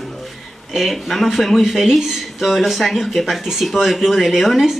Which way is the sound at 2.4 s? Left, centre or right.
Centre.